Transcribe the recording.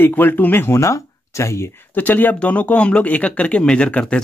Equal to में होना चाहिए। तो चलिए अब दोनों को हम लोग एक एक करके मेजर करते हैं।